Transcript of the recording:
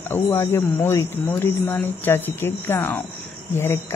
अउ आगे मोरिद, मोरिद माने चाची के गांव। ये हरे।